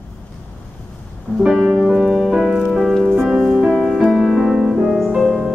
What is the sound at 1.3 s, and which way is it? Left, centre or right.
Music, left.